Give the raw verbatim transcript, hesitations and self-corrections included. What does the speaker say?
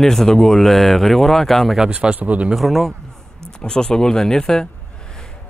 Ήρθε το γκολ ε, γρήγορα, κάναμε κάποιες φάσεις στο πρώτο ημίχρονο, ωστόσο το γκολ δεν ήρθε.